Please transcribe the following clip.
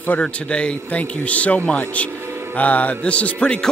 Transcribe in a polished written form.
Footer today. Thank you so much. This is pretty cool.